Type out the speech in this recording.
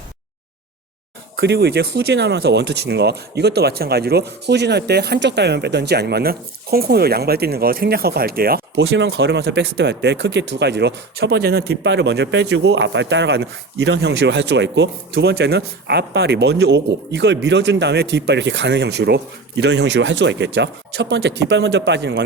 그리고 이제 후진하면서 원투 치는 거, 이것도 마찬가지로 후진할 때 한쪽 다리만 빼든지 아니면은 콩콩이로 양발 뛰는 거 생략하고 할게요. 보시면 걸으면서 백 스텝 할 때 크게 두 가지로, 첫 번째는 뒷발을 먼저 빼주고 앞발 따라가는 이런 형식으로 할 수가 있고, 두 번째는 앞발이 먼저 오고 이걸 밀어준 다음에 뒷발 이렇게 가는 형식으로, 이런 형식으로 할 수가 있겠죠. 첫 번째 뒷발 먼저 빠지는 건